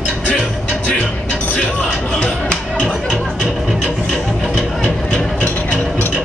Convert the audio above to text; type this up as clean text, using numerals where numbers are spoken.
2, 2, 2.